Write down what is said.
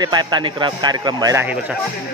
Pipe तान्ने कार्यक्रम भइराखेको छ।